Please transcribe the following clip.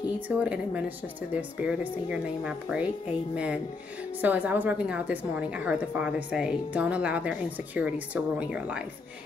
Heed to it and it ministers to their spirit. It's in your name I pray. Amen. So as I was working out this morning, I heard the Father say, don't allow their insecurities to ruin your life.